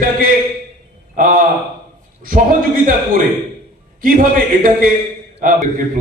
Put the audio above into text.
এটাকে সহযোগিতা করে কিভাবে এটাকে।